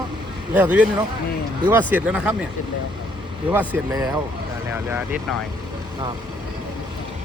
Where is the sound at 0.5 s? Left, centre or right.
Centre.